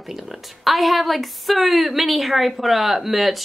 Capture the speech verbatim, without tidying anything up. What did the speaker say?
Thing on it. I have like so many Harry Potter merch.